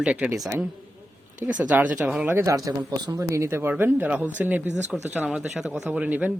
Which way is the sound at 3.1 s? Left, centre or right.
Right.